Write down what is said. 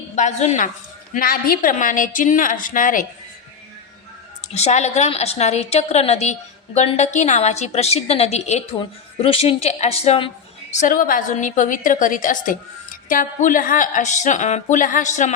बाजूंना नाभीप्रमाणे चिन्ह असणारे शालग्राम असणारी चक्र नदी, गंडकी नावाची प्रसिद्ध नदी येथून ऋषींचे आश्रम सर्व बाजूंनी पवित्र करीत असते. त्या पुलहाश्रम.